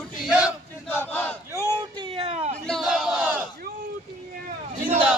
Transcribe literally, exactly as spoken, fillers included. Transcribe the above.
U T F. U T F.